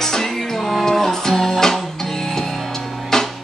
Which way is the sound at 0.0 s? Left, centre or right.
Centre.